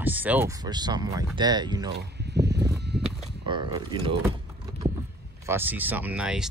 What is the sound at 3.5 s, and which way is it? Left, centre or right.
Speech, centre.